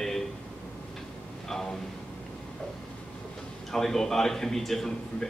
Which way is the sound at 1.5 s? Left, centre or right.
Centre.